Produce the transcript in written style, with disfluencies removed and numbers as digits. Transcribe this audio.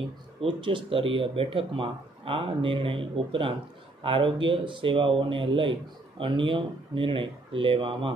ઉચ્ચસ્તરીય બેઠકમાં આ નિર્ણય ઉપરાંત આરોગ્ય સેવાઓને લઈ અન્ય નિર્ણય લેવામાં.